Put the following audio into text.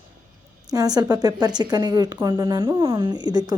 ಸ್ವಲ್ಪ ಪೆಪ್ಪರ್ ಚಿಕನಿಗೂ ಇಟ್ಕೊಂಡು ನಾನು ಇದಕ್ಕೆ.